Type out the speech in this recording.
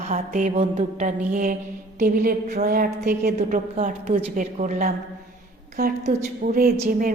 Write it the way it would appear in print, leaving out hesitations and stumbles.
হাতে বন্দুকটা নিয়ে টেবিলের ড্রয়ার থেকে দুটো কার্তুজ বের করলাম। কার্তুজ পুরে জিমের।